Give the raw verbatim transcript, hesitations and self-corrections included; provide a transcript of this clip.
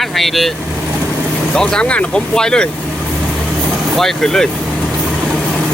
ให้เลย สองสามงานผมปล่อยเลย ปล่อยขึ้นเลย